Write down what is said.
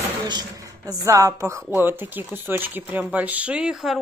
Запах. Ой, вот такие кусочки прям большие, хорошие.